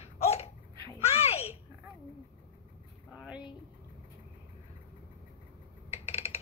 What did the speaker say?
Oh, hi. Hi. Hi.